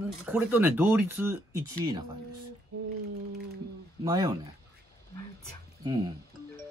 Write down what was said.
これとね、同率1位な感じです。迷うね。迷っちゃう。うん。